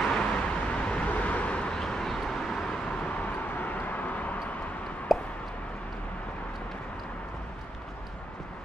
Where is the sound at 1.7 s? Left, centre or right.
Centre.